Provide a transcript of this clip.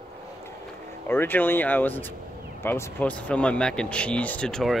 Originally, I was supposed to film my mac and cheese tutorial.